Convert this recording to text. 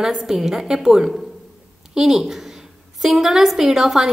Speed എപ്പോഴും. ഇനി synchronous speed of an